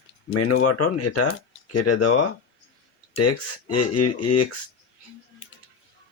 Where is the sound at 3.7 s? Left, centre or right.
Left.